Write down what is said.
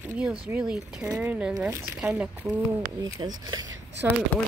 Wheels really turn, and that's kind of cool because some